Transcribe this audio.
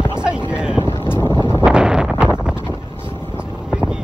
浅いんで。